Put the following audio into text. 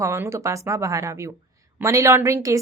હોવાનું તપાસમાં બહાર આવ્યું. Money laundering case.